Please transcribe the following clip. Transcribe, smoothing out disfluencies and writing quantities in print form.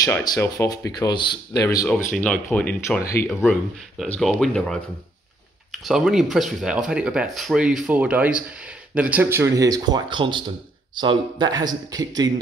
Shut itself off because there is obviously no point in trying to heat a room that has got a window open. So I'm really impressed with that. I've had it about 3-4 days. Now the temperature in here is quite constant, so that hasn't kicked in.